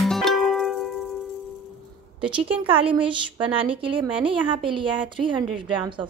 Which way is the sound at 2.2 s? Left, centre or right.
Centre.